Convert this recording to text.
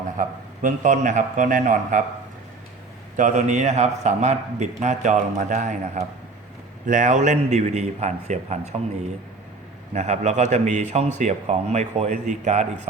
นะครับ เบื้องต้นนะครับก็แน่นอนครับ จอตัวนี้นะครับสามารถบิดหน้าจอลงมาได้นะครับ แล้วเล่น DVD ผ่านเสียบผ่านช่องนี้ นะครับ แล้วก็จะมีช่องเสียบของ micro SD card อีก